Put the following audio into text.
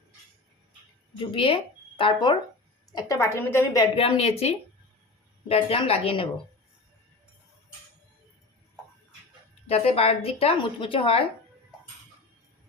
ডুবিয়ে তারপর একটা বাটির মধ্যে আমি ব্যাটগ্রাম নিয়েছি, ব্যাটগ্রাম লাগিয়ে নেব যাতে বাইরের দিকটা মুচমুচে হয়।